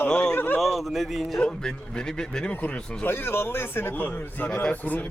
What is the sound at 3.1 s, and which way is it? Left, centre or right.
Speech, left.